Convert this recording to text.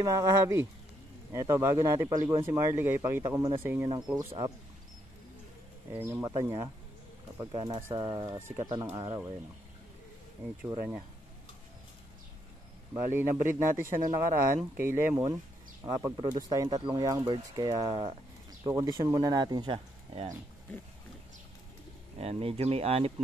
Mga kahabi, eto, bago natin paliguan si Marley, pakita ko muna sa inyo ng close up. Ayan yung mata niya kapag ka nasa sikatan ng araw. Ayan o. Ayan yung tsura niya. Bali, na-breed natin siya noong nakaraan kay Lemon. Nakapag-produce tayong tatlong young birds, kaya kukondisyon muna natin siya. Ayan. Ayan, medyo may anip na.